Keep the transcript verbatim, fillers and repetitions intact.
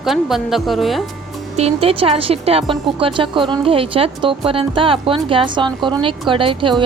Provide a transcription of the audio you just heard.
झाकण बंद करूया. तीन ते चार शिट्ट्या आपण कुकरच्या करून घ्यायच्यात. तोपर्यंत आपण गॅस ऑन करून एक कढई ठेवूया.